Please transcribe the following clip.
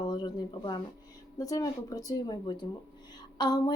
Жодної проблеми. Над цим я попрацюю в майбутньому. А моя